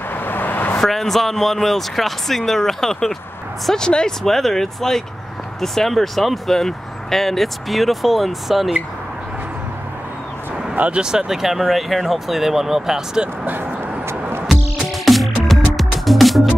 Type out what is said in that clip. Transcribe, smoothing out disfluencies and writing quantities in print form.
Friends on one wheels crossing the road. Such nice weather. It's like December something, and it's beautiful and sunny. I'll just set the camera right here and hopefully they one wheel past it.